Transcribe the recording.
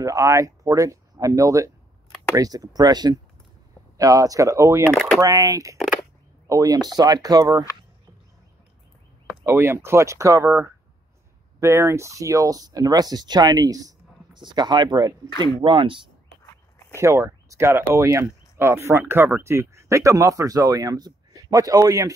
I ported, I milled it, raised the compression. It's got an OEM crank, OEM side cover, OEM clutch cover, bearing seals, and the rest is Chinese. So it's got hybrid. The thing runs killer. It's got an OEM front cover too. I think the muffler's OEM. Much OEM.